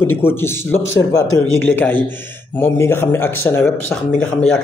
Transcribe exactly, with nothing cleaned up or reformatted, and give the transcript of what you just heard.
Sukkandikoo ci L'Observateur yëglekaay yi, moom mi nga xam ne ak Seneweb sax mi nga xam ne yaakaar.